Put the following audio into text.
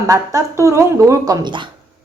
맞닿도록 놓을 겁니다.